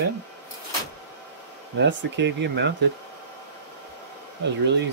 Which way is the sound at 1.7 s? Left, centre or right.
Right.